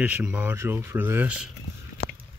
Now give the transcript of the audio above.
Ignition module for this.